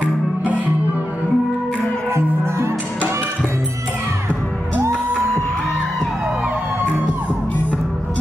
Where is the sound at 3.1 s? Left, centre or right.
Right.